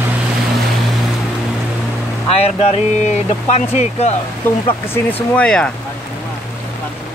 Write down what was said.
Air dari depan sih ke tumplek ke sini semua ya.